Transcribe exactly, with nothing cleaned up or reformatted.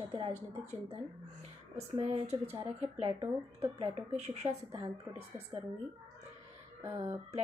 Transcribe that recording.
राजनीतिक चिंतन, उसमें जो विचारक है प्लेटो, तो प्लेटो के शिक्षा सिद्धांत को डिस्कस करूँगी। प्लेटो।